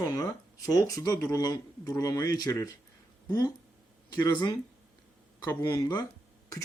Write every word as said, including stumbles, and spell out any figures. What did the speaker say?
Sonra soğuk suda durulamayı içerir. Bu, kirazın kabuğunda küçük.